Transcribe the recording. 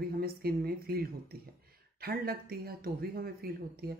भी हमें स्किन में फील होती है, ठंड लगती है तो भी हमें फील होती है।